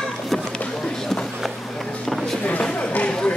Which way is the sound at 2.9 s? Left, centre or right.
Left.